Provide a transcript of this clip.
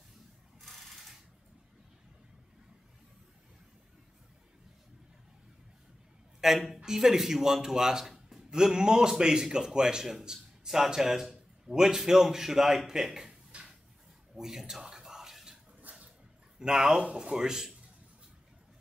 And even if you want to ask the most basic of questions, such as, which film should I pick? We can talk about it. Now, of course,